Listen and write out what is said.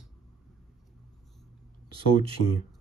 Soltinho.